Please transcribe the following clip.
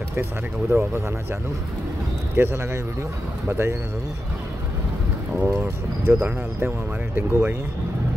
सकते हैं सारे कबूतर वापस आना चालू। कैसा लगा ये वीडियो बताइएगा ज़रूर। और जो दाना डालते हैं वो हमारे टिंकू भाई हैं।